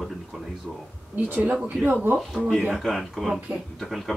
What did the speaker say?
Bado niko na hizo Jicho lako kidogo moja. Yeah, inakaa ni kama itakaa ni kama.